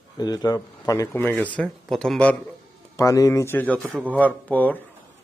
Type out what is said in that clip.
এই যেটা পানি কমে গেছে। প্রথমবার পানি নিচে যতটুকু হওয়ার পর।